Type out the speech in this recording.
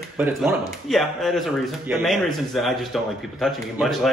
But it's one of them. Yeah, that is a reason. The main reason is that I just don't like people touching me, much